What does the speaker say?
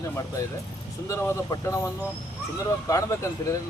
ಮಾಡ್ತಾ ಇದೆ. ಸುಂದರವಾದ ಪಟ್ಟಣವನ್ನು ಸುಂದರವಾಗಿ ಕಾಣಬೇಕಂತ ಹೇಳಿದ್ರೆ.